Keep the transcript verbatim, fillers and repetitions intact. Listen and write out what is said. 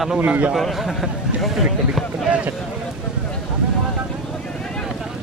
ᱟᱞᱚ ᱚᱱᱟ ᱠᱚᱫᱚ।